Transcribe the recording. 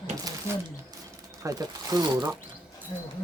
ใครจะครึ่งโลเนาะ